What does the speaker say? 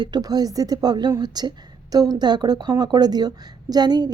একটু ভয়েস দিতে প্রবলেম হচ্ছে, তো দয়া করে ক্ষমা করে দিও। জানি।